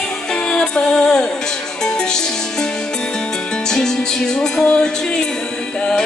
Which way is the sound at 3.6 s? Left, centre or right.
Centre.